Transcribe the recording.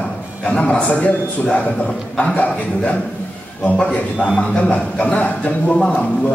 Karena merasa dia sudah akan tertangkap gitu kan. Lompat ya kita amankan lah, karena jam 2 malam,